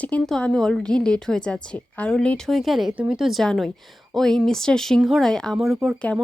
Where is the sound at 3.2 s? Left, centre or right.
Centre.